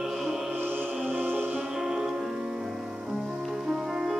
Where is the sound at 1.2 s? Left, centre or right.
Right.